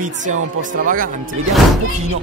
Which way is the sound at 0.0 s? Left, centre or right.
Right.